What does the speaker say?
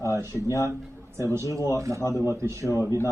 щодня. Це важливо нагадувати, що війна.